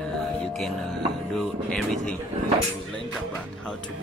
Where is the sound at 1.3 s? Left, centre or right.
Centre.